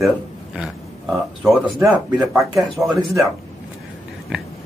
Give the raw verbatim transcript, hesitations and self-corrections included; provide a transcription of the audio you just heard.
Ha. Uh, suara tak sedap. Bila pakai suara lagi sedap.